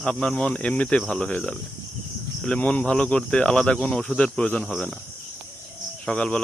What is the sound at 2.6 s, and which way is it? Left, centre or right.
Speech, left.